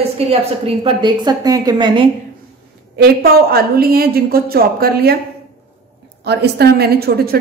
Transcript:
इसके लिए आप स्क्रीन पर देख सकते हैं कि मैंने एक पाव आलू लिए हैं जिनको चॉप कर लिया और इस तरह मैंने छोटे छोटे।